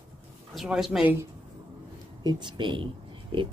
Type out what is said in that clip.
That's right, it's me. It's me.